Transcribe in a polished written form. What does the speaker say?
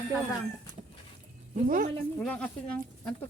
Tabang. Hindi. Walang asin ang anto.